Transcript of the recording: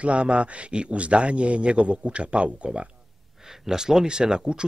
Slama i uzdanje je njegovo kuća paukova. Nasloni se na kuću.